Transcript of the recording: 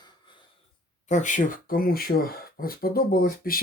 Так що, кому що сподобалось, пишіть.